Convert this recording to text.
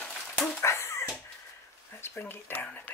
Ooh. Let's bring it down a bit.